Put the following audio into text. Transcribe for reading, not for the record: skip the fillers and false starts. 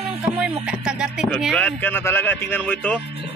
Ang kamay mo, kagatin niya. Kagat ka na talaga. Tingnan mo ito.